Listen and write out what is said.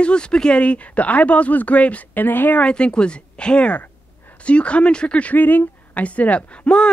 Was spaghetti, the eyeballs was grapes, and the hair, I think, was hair. So you coming trick-or-treating? I sit up. Mom,